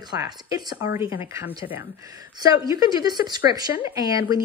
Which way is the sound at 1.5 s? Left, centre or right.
Left.